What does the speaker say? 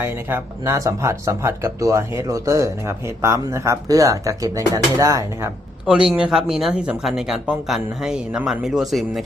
นะครับหน้าสัมผัสสัมผัสกับตัว head rotor นะครับ head pump นะครับเพื่อกักเก็บแรงดันให้ได้นะครับ O-ring นะครับมีหน้าที่สำคัญในการป้องกันให้น้ำมันไม่รั่วซึมนะ